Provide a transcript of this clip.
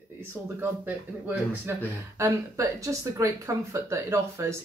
It's all the God bit and it works, you know. Yeah. But just the great comfort that it offers.